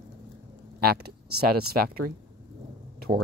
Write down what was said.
Act satisfactory.